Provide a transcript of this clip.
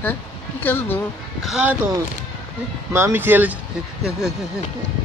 হ্যাঁ, কেন তুমি খা তো, মামি ছেলে।